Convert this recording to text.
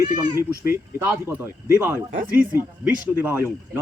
এতে গন্ধে পুষ্পে এতাধিপতয় দেবায় শ্রী শ্রী বিষ্ণু দেবায়।